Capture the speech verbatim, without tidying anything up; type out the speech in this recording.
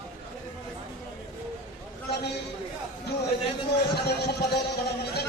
আমি যুগ্ম সাধারণ সম্পাদক জনাব।